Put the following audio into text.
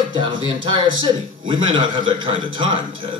Breakdown of the entire city. We may not have that kind of time, Ted.